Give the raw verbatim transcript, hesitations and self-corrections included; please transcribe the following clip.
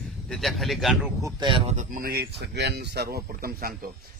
त्याच्या खाली गांडूळ खूप तयार होतात, म्हणून हे सगळ्यांना सर्वप्रथम सांगतो.